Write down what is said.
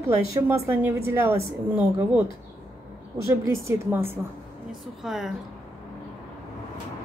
Еще масло не выделялось много. Вот, уже блестит масло. Не сухая.